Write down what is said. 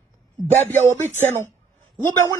Baabi a obi te no, wobɛhu.